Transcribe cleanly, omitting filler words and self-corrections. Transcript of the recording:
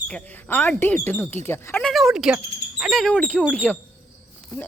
അടി ഇട്ട് നോക്കിക്കോ. അണ്ണനെ ഓടിക്കോ, അണ്ണനെ ഓടിക്കോ, ഓടിക്കോ.